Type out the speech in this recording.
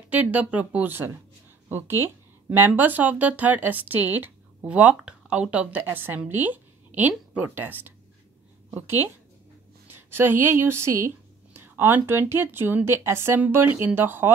The proposal. Okay, members of the third estate walked out of the assembly in protest. Okay, so here you see on 20th June they assembled in the hall.